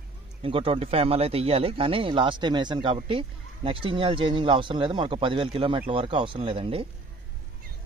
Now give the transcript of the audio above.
ఇంకో 25 ml అయితే ఇవ్వాలి, కానీ లాస్ట్ టైం వేసాను కాబట్టి next engine oil చేంజింగ్లో అవసరం లేదు. మనకు 10,000 కిలోమీటర్ల వరకు అవసరం లేదండి.